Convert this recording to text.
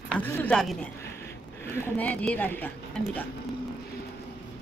Ang su jagine. Kome di Radhika, Ambika.